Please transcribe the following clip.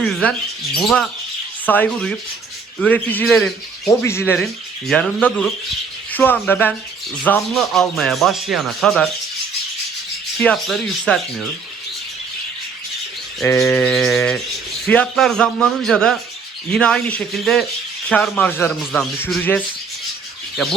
Yüzden buna saygı duyup üreticilerin, hobicilerin yanında durup şu anda ben zamlı almaya başlayana kadar fiyatları yükseltmiyorum. Fiyatlar zamlanınca da yine aynı şekilde kar marjlarımızdan düşüreceğiz. Ya.